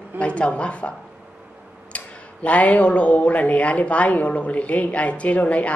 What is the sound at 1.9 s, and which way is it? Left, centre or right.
A woman's voice, left.